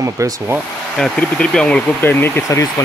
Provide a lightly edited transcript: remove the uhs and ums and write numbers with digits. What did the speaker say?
நம்ம பேசுவோம். ஏன்னா திருப்பி திருப்பி அவங்களை கூப்பிட்டு இன்றைக்கி சர்வீஸ்.